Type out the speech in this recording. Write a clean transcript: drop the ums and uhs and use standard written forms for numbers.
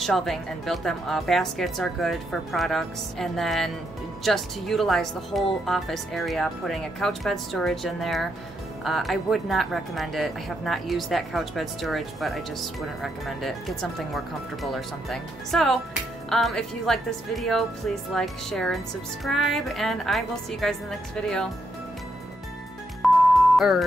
Shelving and built them up. Baskets are good for products. And then just to utilize the whole office area, putting a couch bed storage in there. I would not recommend it. I have not used that couch bed storage, but I just wouldn't recommend it. Get something more comfortable or something. So if you like this video, please like, share, and subscribe, and I will see you guys in the next video.